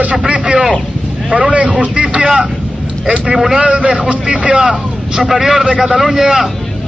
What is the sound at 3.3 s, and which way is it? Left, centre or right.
Speech, centre.